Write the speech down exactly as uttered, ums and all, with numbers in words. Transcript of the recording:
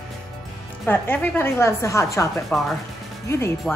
But everybody loves a hot chocolate bar. You need one.